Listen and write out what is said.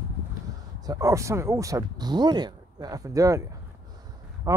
So, oh, something also brilliant that happened earlier. I